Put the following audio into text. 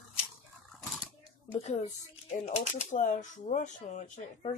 Because in Ultra Flash Rush Launch, first.